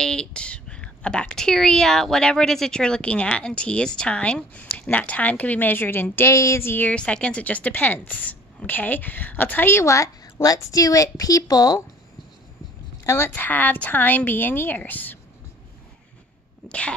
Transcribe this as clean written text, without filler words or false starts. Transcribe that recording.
A bacteria, whatever it is that you're looking at, and T is time. And that time can be measured in days, years, seconds, it just depends. Okay, I'll tell you what, let's do it people, and let's have time be in years. Okay.